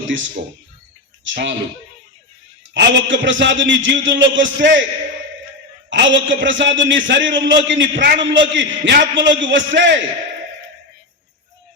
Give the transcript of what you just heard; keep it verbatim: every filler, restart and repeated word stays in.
తీసుకో, చాలు. ఆ ఒక్క ప్రసాదం నీ జీవితంలోకి వస్తే, ఆ ఒక్క ప్రసాదం నీ శరీరంలోకి, నీ ప్రాణంలోకి, నీ ఆత్మలోకి వస్తే.